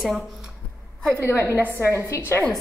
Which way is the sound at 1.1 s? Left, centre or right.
Left.